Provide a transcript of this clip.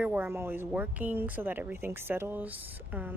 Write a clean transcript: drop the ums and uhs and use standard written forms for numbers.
Where I'm always working so that everything settles.